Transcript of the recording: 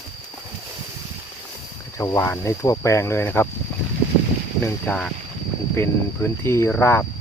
ก็จะหว่านให้ทั่วแปลงเลยนะครับ เนื่องจากมันเป็นพื้นที่ราบ